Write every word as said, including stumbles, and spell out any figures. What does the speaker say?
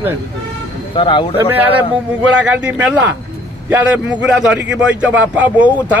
Sir, ଆଉ ଗୋଟେ ତମେ ଇଆଡ଼େ ମୁଗୁରା କାଲି ମେଲା, ଇଆଡ଼େ ମୁଗୁରା ଧରିକି ବଇଛ ବାପା ବୋଉ।